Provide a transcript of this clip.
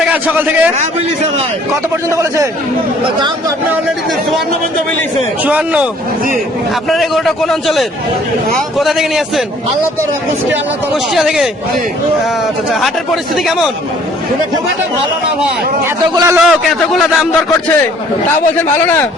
আজ সকাল থেকে? হ্যাঁ, বলিছে ভাই। কত পর্যন্ত বলেছে? দাম আপনার অলরেডি 54 পর্যন্ত বলিছে। 54। জি। আপনার এই গরুটা কোন অঞ্চলের? হ্যাঁ? কোথা থেকে নিয়ে আসছেন? আল্লাহ তরফ, কুষ্টিয়া আল্লাহ তরফ। কুষ্টিয়া থেকে। জি। আচ্ছা, হাটের পরিস্থিতি কেমন? খুব একটা ভালো না ভাই। এতগুলা লোক এতগুলা দাম দর করছে, তা বলছেন ভালো না?